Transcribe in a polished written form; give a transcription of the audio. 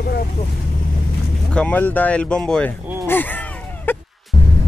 Kamal the album boy.